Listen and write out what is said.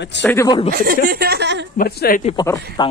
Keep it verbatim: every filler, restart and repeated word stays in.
thirty-four batch. Batch thirty-four.